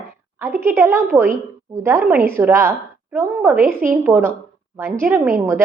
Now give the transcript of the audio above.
அதுக்கிட்டெல்லாம் போய் உதார்மணி சுறா ரொம்பவே சீன் போடும். வஞ்சிர மீன் முதல்.